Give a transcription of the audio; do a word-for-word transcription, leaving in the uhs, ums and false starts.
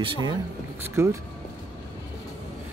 Here, it looks good.